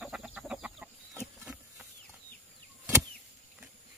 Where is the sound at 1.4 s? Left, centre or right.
Centre.